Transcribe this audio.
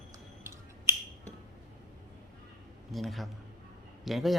นี่นะครับ เหรียญก็ยัง